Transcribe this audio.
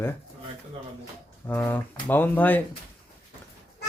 মামুন ভাই।